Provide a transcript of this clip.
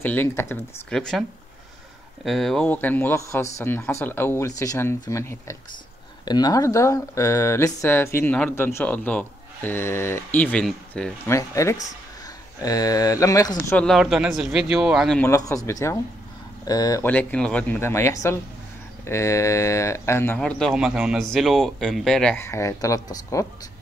ال link تحت في ال description. وهو كان ملخص ان حصل أول session في منحة اليكس النهارده. لسه في النهارده ان شاء الله event في منحة اليكس. لما يخلص ان شاء الله برضه هنزل فيديو عن الملخص بتاعه. ولكن لغاية ما ده ما يحصل، النهارده هما كانوا نزلوا امبارح 3 تاسكات.